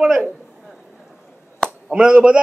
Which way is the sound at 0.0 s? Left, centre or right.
Centre.